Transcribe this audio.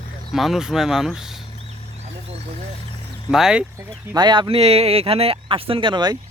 মানুষ ভাই, মানুষ। ভাই, ভাই, আপনি এখানে আসছেন কেন ভাই?